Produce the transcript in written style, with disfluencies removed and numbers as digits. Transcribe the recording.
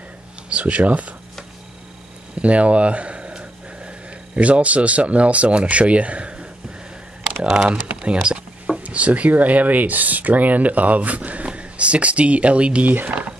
Switch it off. Now, there's also something else I want to show you. Hang on a second. So here I have a strand of 60 LED.